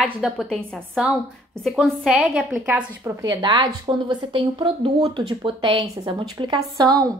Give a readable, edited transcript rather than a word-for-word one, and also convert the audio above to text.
Da potenciação, você consegue aplicar essas propriedades quando você tem o produto de potências, a multiplicação.